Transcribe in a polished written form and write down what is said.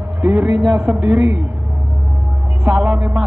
Dirinya sendiri. Salon.